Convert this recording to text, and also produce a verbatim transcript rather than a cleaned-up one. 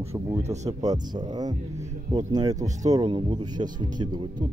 Что будет осыпаться. А вот на эту сторону буду сейчас выкидывать. Тут.